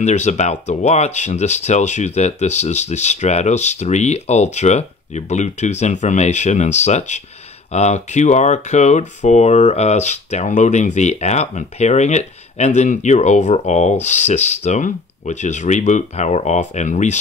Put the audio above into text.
And there's about the watch, and this tells you that this is the Stratos 3 Ultra, your Bluetooth information and such. QR code for downloading the app and pairing it, and then your overall system, which is reboot, power off, and